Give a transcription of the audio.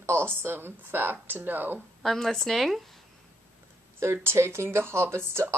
Awesome fact to know. I'm listening. They're taking the hobbits to